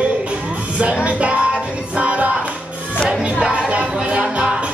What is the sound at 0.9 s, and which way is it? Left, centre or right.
Music, right.